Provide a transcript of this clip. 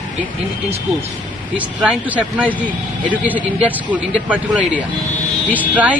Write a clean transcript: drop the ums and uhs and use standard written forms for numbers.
In schools. He's trying to saffronize the education in that school, in that particular area. He's trying.